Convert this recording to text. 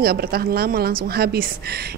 Nggak bertahan lama, langsung habis.